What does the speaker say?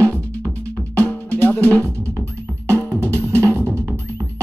And the other loop.